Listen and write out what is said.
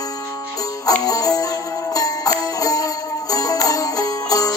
(no speech)